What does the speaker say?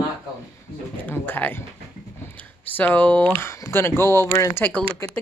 Okay. So I'm going to go over and take a look at the